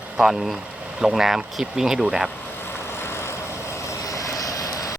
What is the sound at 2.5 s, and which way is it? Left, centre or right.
Vehicle, left.